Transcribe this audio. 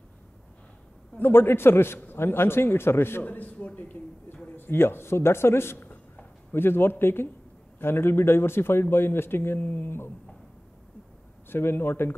No, but it's a risk. I'm saying it's a risk. The risk worth taking is what you're saying. Yeah, so that's a risk which is worth taking, and it will be diversified by investing in 7 or 10.